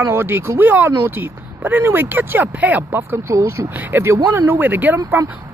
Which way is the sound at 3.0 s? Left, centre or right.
Right.